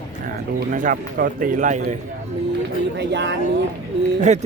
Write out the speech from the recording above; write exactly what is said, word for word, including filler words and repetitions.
อ่าดูนะครับก็ตีไล่เลย มีมีพยานมีมี เฮ้ย